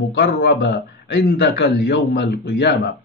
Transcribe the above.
مقربا عندك اليوم القيامة.